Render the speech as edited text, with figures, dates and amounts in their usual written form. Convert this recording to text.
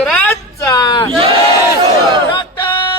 Doctor.